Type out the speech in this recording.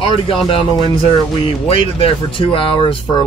Already gone down to Windsor. We waited there for 2 hours for